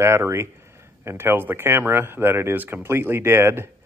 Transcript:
Battery and tells the camera that it is completely dead.